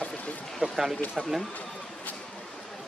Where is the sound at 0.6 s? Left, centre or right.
Right.